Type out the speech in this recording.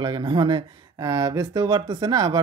লাগে না, মানে বেচতেও পারতেছে না, আবার।